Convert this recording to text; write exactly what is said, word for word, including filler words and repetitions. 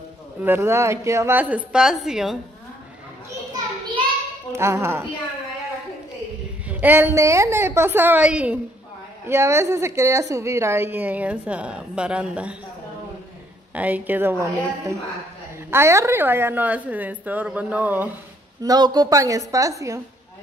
¿Verdad? Queda más espacio. Aquí también. Ajá. El nene pasaba ahí. Y a veces se quería subir ahí en esa baranda. Ahí quedó bonito. Allá arriba ya no hacen estorbo, no, no ocupan espacio.